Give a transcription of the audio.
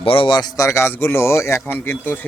বড় বস্তার গাছগুলো এখন কিন্তু।